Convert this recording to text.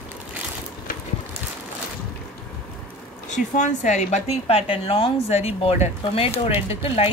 Chiffon saree, batik pattern, long zari border, tomato ரெட்டுக்கு.